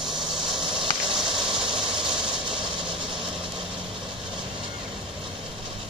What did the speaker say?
(no speech)